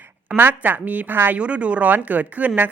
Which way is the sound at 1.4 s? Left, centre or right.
Right.